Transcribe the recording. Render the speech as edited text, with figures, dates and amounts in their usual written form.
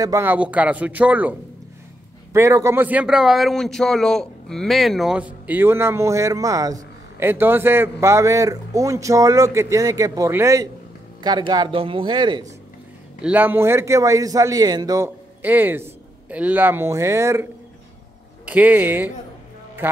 Van a buscar a su cholo. Pero como siempre va a haber un cholo menos y una mujer más, entonces va a haber un cholo que tiene que por ley cargar dos mujeres. La mujer que va a ir saliendo es la mujer que